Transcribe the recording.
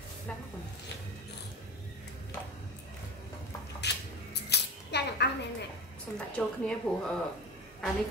ដាក់មក ដាក់ទាំងអស់មែនម៉ាក់? សូមដាក់ចូលគ្នាព្រោះអានេះ។